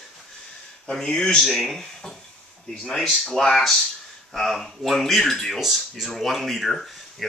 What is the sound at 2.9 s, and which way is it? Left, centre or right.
Speech, centre.